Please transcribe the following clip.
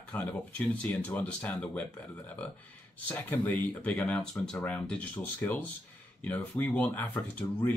Kind of opportunity and to understand the web better than ever. Secondly, a big announcement around digital skills. If we want Africa to really